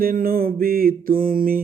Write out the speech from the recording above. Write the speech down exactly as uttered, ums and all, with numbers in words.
নবী তুমি।